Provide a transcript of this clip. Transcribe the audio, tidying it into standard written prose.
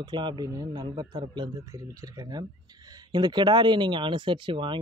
அப்படின்னு நண்பர் தரப்புலேருந்து தெரிவிச்சிருக்காங்க. இந்த கிடாரியை நீங்கள் அனுசரித்து வாங்கி.